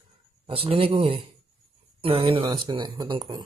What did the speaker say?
Asline iku ngene. Nah, ngene lho asline wetengku.